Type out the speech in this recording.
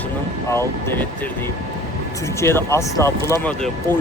Al denettirdiğim, Türkiye'de asla bulamadığım o